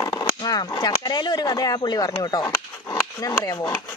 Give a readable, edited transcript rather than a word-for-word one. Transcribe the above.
ആ ചക്കരയിലും ഒരു കഥ ആ പുള്ളി പറഞ്ഞു കേട്ടോ. എന്നാന്നറിയാമോ?